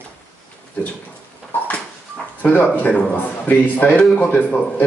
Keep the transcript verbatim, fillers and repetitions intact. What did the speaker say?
じゃあちょっと。それでは行きたいと思います。フリースタイルコンテスト。